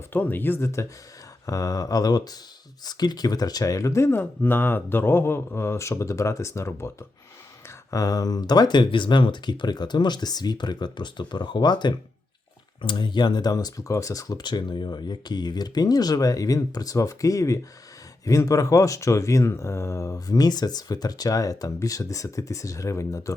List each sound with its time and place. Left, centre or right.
0.1 s speech: left
1.5 s speech: left
4.1 s speech: left
7.9 s speech: left
12.8 s speech: left